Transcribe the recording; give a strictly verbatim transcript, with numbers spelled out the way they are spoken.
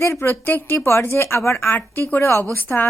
এদের প্রত্যেকটি পর্যায়ে আবার আটটি করে অবস্থা।